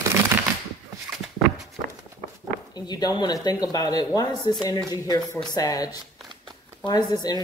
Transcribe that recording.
And you don't want to think about it. Why is this energy here for Sag? Why is this energy?